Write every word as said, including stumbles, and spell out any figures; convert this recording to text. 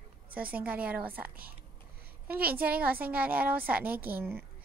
就聖加利亞羅薩嘅。跟住然之後呢個聖加利亞羅薩呢件。